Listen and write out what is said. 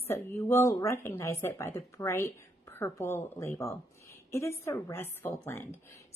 So you will recognize it by the bright purple label. It is the Restful blend.